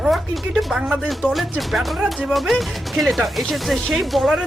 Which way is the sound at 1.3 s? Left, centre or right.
Centre.